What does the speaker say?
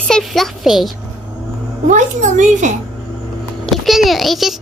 So fluffy. Why is it not moving? It's just.